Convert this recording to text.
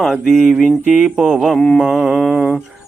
దీవించి పోవమ్మా.